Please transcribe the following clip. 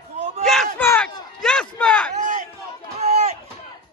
Yes, Max! Yes, Max!